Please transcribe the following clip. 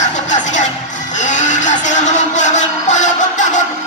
Satu Blasigan. Blasigan mampu melakukan.